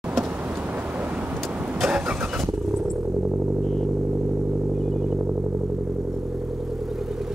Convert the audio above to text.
(no speech)